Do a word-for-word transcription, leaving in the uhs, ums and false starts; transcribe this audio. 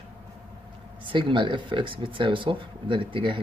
Sigma ال F X بتساوي صفر، وده الاتجاه.